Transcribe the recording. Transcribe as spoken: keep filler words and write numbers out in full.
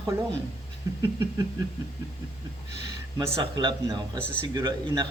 Nakulong. Masaklap, no? Kasi siguro.